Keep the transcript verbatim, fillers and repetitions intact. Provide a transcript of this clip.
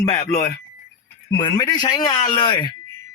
แบบเลย เหมือนไม่ได้ใช้งานเลย